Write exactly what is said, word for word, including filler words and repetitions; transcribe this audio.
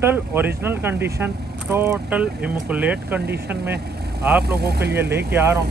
Total original condition, total immaculate condition में आप लोगों के लिए लेके आ रहा हूँ।